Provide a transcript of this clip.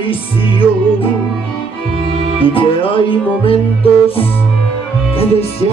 Y que hay momentos que deseas.